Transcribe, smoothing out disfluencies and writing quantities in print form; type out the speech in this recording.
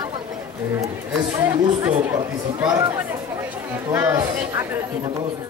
Es un gusto participar con todas y con todos ustedes.